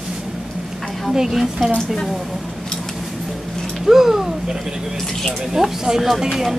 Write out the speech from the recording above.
Leggings na lang siguro. Oops, ay laki. Ang